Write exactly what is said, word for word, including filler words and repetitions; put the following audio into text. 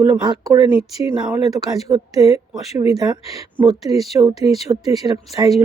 ভাগ করে নিচ্ছি, না হলে তো কাজ করতে অসুবিধা। বত্রিশ, চৌত্রিশ, ছত্রিশ এরকম সাইজগুলো।